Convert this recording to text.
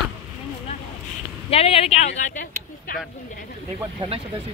नहीं होगा, ज़्यादा ज़्यादा क्या होगा, घूम जाएगा। एक बार झरना।